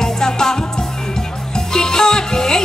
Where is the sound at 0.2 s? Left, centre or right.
Centre.